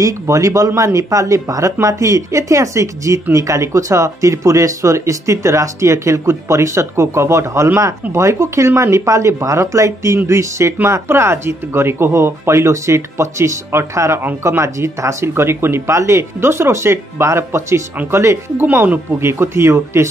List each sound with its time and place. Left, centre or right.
0.0 s speech: right
18.6 s speech: right